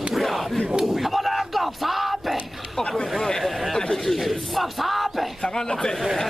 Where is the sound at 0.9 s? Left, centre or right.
Centre.